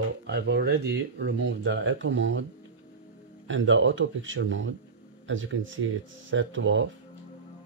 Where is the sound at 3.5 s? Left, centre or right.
Right.